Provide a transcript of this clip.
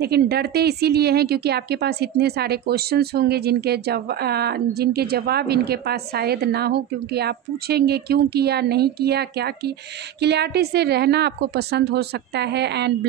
लेकिन डरते इसीलिए हैं क्योंकि आपके पास इतने सारे क्वेश्चंस होंगे जिनके जवाब इनके पास शायद ना हो, क्योंकि आप पूछेंगे क्यों किया, नहीं किया, क्या किया। क्लियरिटी से रहना आपको पसंद हो सकता है। एंड।